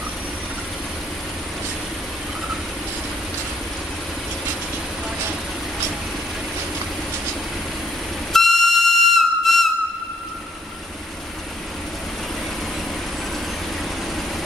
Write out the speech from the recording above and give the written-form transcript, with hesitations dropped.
(no speech)